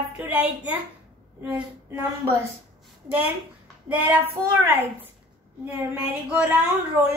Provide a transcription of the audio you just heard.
Have to write the numbers. Then there are four rides: the merry-go-round, roller.